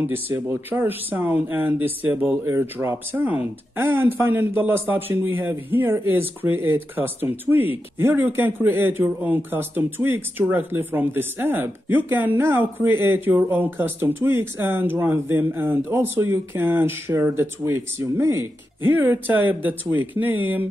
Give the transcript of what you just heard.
Disable charge sound, and disable airdrop sound. And finally, the last option we have here is create custom tweak. Here you can create your own custom tweaks directly from this app. You can now create your own custom tweaks and run them, and also you can share the tweaks you make. Here type the tweak name.